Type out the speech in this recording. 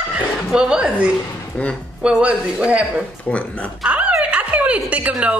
What was it? What was it? What happened? Point nothing. I can't really think of no.